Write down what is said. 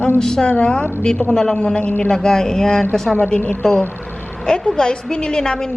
Ang sarap. Dito ko na lang muna inilagay. Ayan, kasama din ito. Eto guys, binili namin.